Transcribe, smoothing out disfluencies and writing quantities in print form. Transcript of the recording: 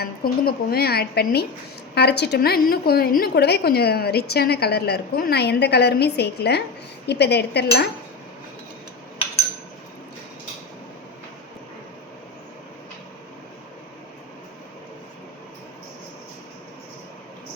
குங்குமப்பூவையும் add பண்ணி அரைச்சிட்டோம்னா இன்னும் கூடவே கொஞ்சம் ரிச்சான கலரில் இருக்கும். நான் எந்த கலருமே சேர்க்கல. இப்போ இதை எடுத்துடலாம்.